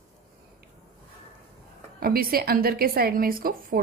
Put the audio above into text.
अब इसे अंदर के साइड में इसको फोल्ड।